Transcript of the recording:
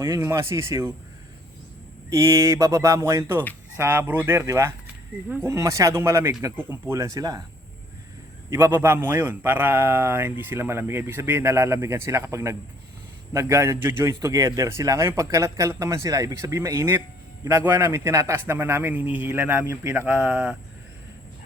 Yun yung mga sisiw, ibababa mo ngayon to sa brooder, di ba? Kung masyadong malamig, nagkukumpulan sila. Ibababa mo ngayon para hindi sila malamig. Ibig sabihin, nalalamigan sila kapag nag-join together sila. Ngayon, pagkalat-kalat naman sila, ibig sabihin mainit. Ginagawa namin, tinataas naman namin, hinihila namin yung pinaka